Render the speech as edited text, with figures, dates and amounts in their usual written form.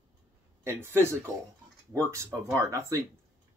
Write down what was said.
and physical works of art. I think